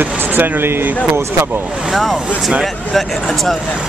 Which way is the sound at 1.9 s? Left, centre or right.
Centre.